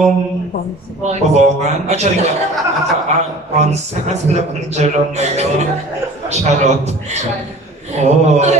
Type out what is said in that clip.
Pobocan? Ah, charing lang. Ponce. Sila po ni Jerome ngayon. Charot. Oh.